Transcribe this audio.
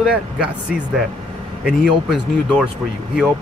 That, God sees that. And He opens new doors for you. He